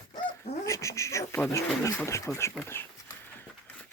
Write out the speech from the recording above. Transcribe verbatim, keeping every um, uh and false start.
Чу-чу-чу, падаш, падаш, падаш, падаш, падаш.